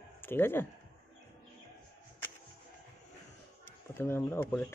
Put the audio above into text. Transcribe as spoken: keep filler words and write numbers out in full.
ঠিক আছে? প্রথমে আমরা ওপরেরটা।